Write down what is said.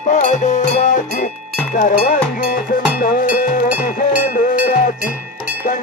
देवाची सर्वांगी सुंदर शेंदुराची.